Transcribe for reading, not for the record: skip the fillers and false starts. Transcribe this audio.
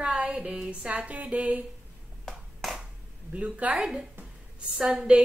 Friday, Saturday, blue card. Sunday.